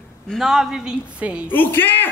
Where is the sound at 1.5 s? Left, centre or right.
Left.